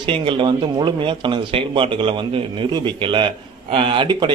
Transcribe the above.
விஷயங்களில் வந்து முழுமையாக தனது செயல்பாடுகளை வந்து நிரூபிக்கலை. அடிப்படை.